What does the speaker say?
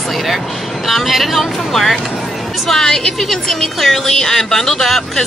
Later, and I'm headed home from work. This is why, if you can see me clearly, I'm bundled up because